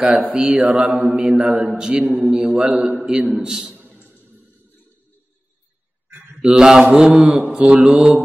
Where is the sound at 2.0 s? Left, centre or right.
Right.